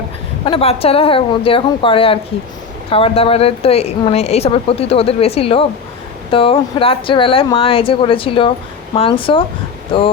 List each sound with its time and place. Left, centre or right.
0.4 s a woman's voice: left